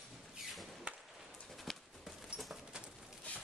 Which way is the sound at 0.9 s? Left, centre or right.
Right.